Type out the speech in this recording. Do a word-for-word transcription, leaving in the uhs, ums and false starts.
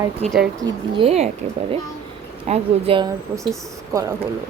Turkey turkey দিয়ে একেবারে এক যাওয়ার প্রসেস করা হলো।